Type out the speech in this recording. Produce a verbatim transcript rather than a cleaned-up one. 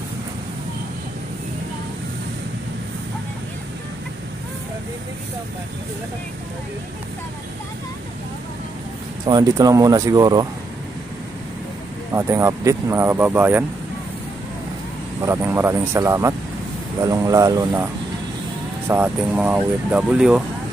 So nandito lang muna siguro ating update mga kababayan. Maraming maraming salamat, lalong lalo na sa ating mga O F W.